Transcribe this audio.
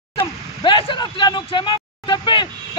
బేషరతుగా నువ్వు క్షమాపణ చెప్పి.